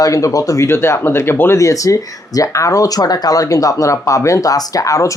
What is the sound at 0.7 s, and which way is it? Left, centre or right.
Speech, left.